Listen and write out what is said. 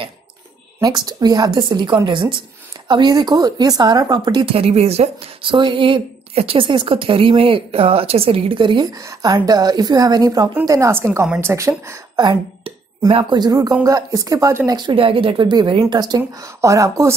Next we have the silicone resins. अब ये देखो, ये सारा property theory based है, सो ये अच्छे से इसको थ्योरी में अच्छे से रीड करिए and if you have any problem then ask in comment section. And मैं आपको जरूर कहूँगा इसके बाद जो नेक्स्ट वीडियो आएगी that will be very interesting और आपको।